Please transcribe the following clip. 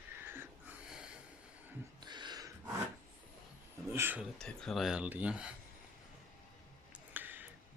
Şöyle tekrar ayarlayayım.